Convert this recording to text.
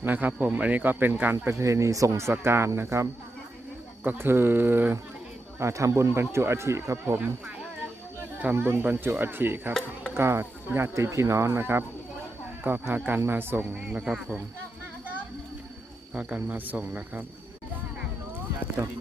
นะครับผมอันนี้ก็เป็นการประเพณีส่งสการนะครับ ก็คือ ทำบุญบรรจุอัฐิครับผม ทำบุญบรรจุอัฐิครับ ก็ญาติพี่น้องนะครับ ก็พากันมาส่งนะครับผม พากันมาส่งนะครับ